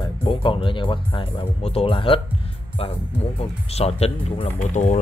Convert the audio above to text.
Bốn con nữa nha các bác, 2 3 4 Motorola hết. Và bốn con sò chính cũng là Motorola.